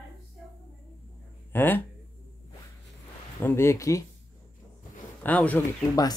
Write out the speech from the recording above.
É? Mandei aqui. Ah, o jogo, o.